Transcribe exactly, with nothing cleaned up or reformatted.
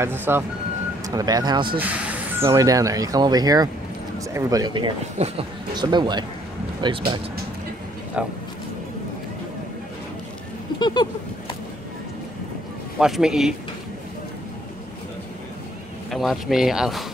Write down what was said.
And stuff, and the bathhouses. No way down there. You come over here, it's everybody over here. It's a midway. What do you expect? Oh. Watch me eat. And watch me, I don't.